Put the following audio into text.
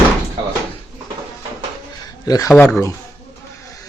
এটা খাবার রুম।